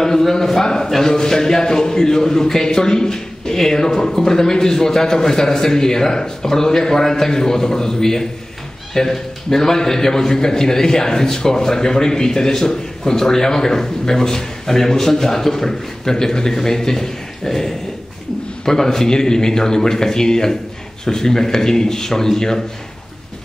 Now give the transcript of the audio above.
Un anno fa hanno tagliato il lucchetto lì e hanno completamente svuotato questa rastrelliera, hanno portato via 40 anni svuoto, portato via. Meno male che l'abbiamo giù in cantina degli altri, in scorta, l'abbiamo riempita, adesso controlliamo che non abbiamo saldato perché praticamente poi vanno a finire che li vendono nei mercatini, sui mercatini ci sono in giro.